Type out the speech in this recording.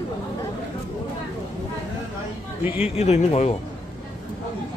이도 있는 거야, 이거?